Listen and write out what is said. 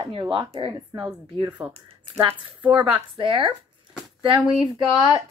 In your locker, and it smells beautiful. So that's $4 there. Then we've got